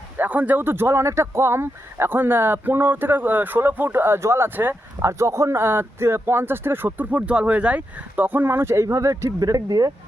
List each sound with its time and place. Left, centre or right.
0.2 s speech: right